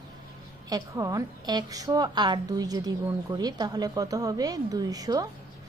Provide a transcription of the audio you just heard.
এখন 100 আর 2 যদি গুণ করি তাহলে কত হবে? 200।